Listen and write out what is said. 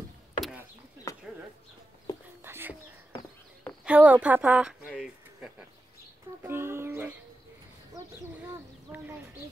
Yeah, you can sit in the chair there. Hello, Papa. Hey. Papa, what you want when I do?